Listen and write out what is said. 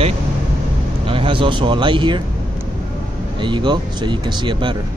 Okay, now it has also a light here. There you go, so you can see it better.